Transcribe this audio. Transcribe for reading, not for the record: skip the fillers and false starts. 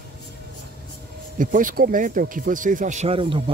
Depois comenta o que vocês acharam do